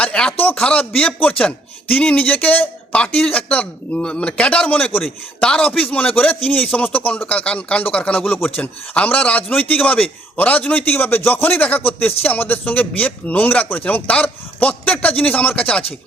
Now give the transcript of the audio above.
আর এত খারাপ বিহেভ করছেন, তিনি নিজেকে পার্টির একটা মানে ক্যাডার মনে করে, তার অফিস মনে করে তিনি এই সমস্ত কাণ্ড কারখানাগুলো করছেন। আমরা রাজনৈতিকভাবে অরাজনৈতিকভাবে যখনই দেখা করতে এসেছি আমাদের সঙ্গে বিহেভ নোংরা করেছেন এবং তার প্রত্যেকটা জিনিস আমার কাছে আছে।